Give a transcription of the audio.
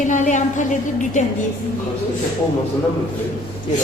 Genelde Antalya'da Düden diyesim geliyor. Karşıda olmasından ötürü.